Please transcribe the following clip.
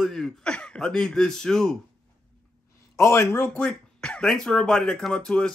You, I need this shoe. Oh, and real quick, thanks for everybody that come up to us.